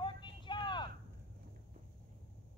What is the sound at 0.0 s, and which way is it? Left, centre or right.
Vehicle, centre.